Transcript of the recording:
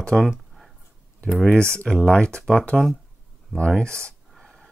There is a light button, nice.